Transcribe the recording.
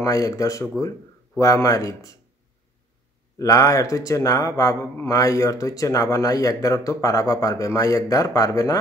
মাই একদার সুগুল হুয়া মারিদ। লা অর্থ হচ্ছে না, বা মাই অর্থ হচ্ছে না বা নাই, একদার অর্থ পারা বা পারবে, মাই একদার পারবে না।